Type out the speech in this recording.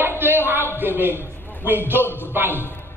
What they have given, we don't value.